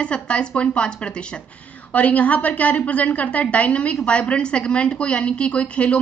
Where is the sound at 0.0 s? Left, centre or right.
Left.